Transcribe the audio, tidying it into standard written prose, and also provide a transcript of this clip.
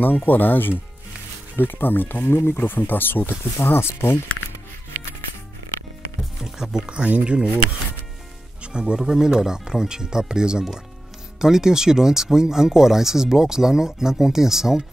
Na ancoragem do equipamento. Então, meu microfone está solto aqui, está raspando. Acabou caindo de novo. Acho que agora vai melhorar. Prontinho, está preso agora. Então ali tem os tirantes que vão ancorar esses blocos lá na contenção.